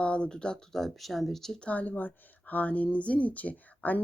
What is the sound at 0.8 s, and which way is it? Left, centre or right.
Speech, centre.